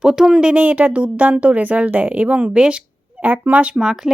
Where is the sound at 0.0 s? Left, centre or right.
Centre.